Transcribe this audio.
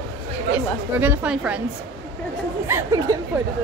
Yes, we're gonna find friends. I'm getting pointed.